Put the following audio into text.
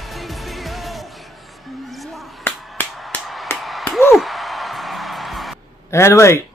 Woo! Anyway,